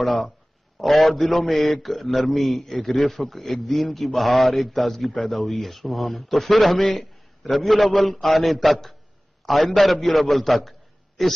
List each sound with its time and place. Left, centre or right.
0.7 s a man's voice: centre
3.1 s a man's voice: centre